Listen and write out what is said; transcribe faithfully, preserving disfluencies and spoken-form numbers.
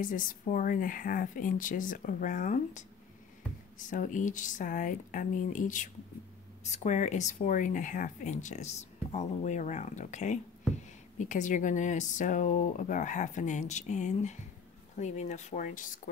Is four and a half inches around. So each side, I mean each square is four and a half inches all the way around, okay? Because you're gonna sew about half an inch in, leaving the four inch square.